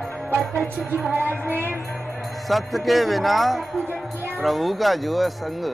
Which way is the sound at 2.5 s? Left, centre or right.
Centre.